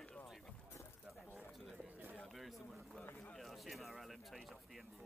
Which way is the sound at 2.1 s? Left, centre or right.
Centre.